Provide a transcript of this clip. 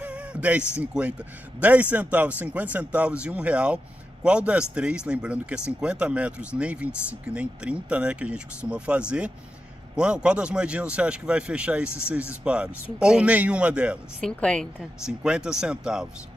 10, 50. 10 centavos, 50 centavos e R$ 1. Qual das três, lembrando que é 50 metros, nem 25 nem 30, né, que a gente costuma fazer. Qual das moedinhas você acha que vai fechar esses seis disparos? 50. Ou nenhuma delas? 50. 50 centavos.